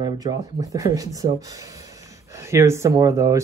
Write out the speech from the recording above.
I would draw them with her. So here's some more of those.